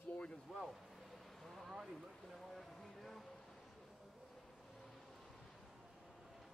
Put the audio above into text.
Flooring as well. Alrighty, making our way over here now.